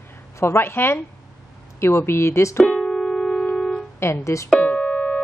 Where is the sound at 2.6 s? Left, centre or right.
Centre.